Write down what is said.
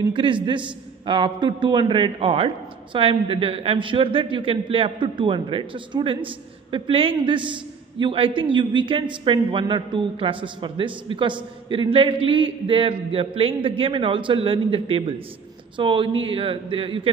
Increase this up to 200 odd. So I'm sure that you can play up to 200. So students, by playing this, I think we can spend one or two classes for this, because you're indirectly they're playing the game and also learning the tables. So you can.